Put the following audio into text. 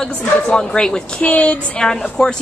He gets along great with kids, and of course